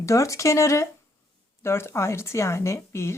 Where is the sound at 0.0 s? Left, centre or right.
Left.